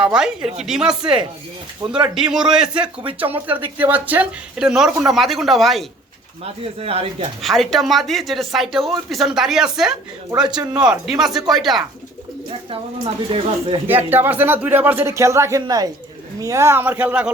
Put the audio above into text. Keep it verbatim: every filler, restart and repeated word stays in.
ভাই, এর কি ডিম আছে? বন্ধুরা, ডিমও রয়েছে, খুবই চমৎকার দেখতে পাচ্ছেন। এটা নর কোনটা, মাদি কোনটা ভাই? মাদি আছে হাড়িটা। হাড়িটা মাদি, যেটা সাইডে ওই পিছনে দাঁড়িয়ে আছে ওটা হচ্ছে নর। ডিম আছে কয়টা? একটা বলো না, দুইটাই পাচ্ছে। একটা পারছে না দুইটা পারছে, এটা খেয়াল রাখেন নাই মিয়া, আমার খেয়াল রাখো।